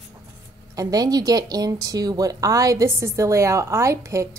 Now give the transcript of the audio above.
And then you get into this is the layout I picked.